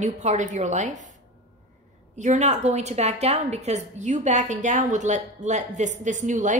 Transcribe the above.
New part of your life, you're not going to back down, because you backing down would let this new life